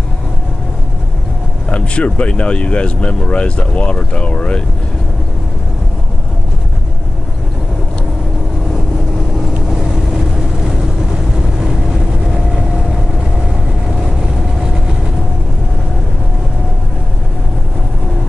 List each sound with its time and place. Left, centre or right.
1.7 s speech: left